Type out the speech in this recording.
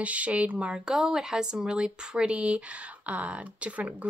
The shade Margaux. It has some really pretty different